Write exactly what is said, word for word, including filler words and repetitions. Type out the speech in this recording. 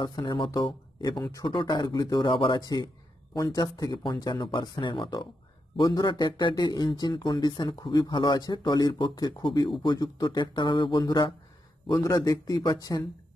পার্সেন্টের মতো এবং ছোট টায়ারগুলিতেও রাবার আছে পঞ্চাশ থেকে পঞ্চান্ন পার্সেন্টের মতো। বন্ধুরা, ট্র্যাক্টরটির ইঞ্জিন কন্ডিশন খুবই ভালো আছে, ট্রলির পক্ষে খুবই উপযুক্ত ট্র্যাক্টর হবে বন্ধুরা। বন্ধুরা, দেখতেই পাচ্ছেন।